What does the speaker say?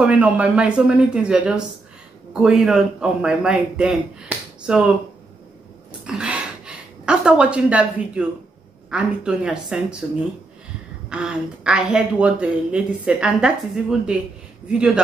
Coming on my mind, so many things were just going on my mind then. So after watching that video Annie Tonia sent to me, and I heard what the lady said, and that is even the video that